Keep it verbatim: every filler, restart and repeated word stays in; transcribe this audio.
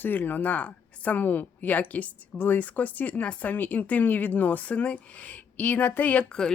Сильно на саму якість близькості, на самі інтимні відносини і на те, як.